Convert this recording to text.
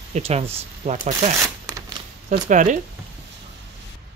It turns black like that. So that's about it.